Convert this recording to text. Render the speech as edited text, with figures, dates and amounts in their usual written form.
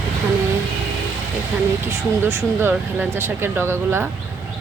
এখানে এখানে কি সুন্দর সুন্দর হেলেঞ্চা শাকের ডগাগুলা।